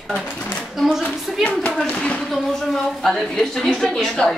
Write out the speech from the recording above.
To może wysypiemy trochę żwirku, to może mało. Ale jeszcze nie wypuszczaj.